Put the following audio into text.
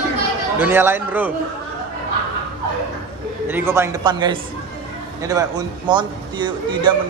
Dunia lain, bro. Jadi gue paling depan, guys. Ini mohon tidak.